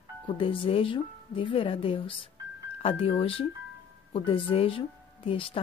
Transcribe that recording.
O desejo de ver a Deus. A de hoje, o desejo de estar.